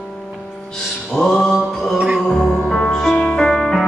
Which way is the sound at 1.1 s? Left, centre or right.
Centre.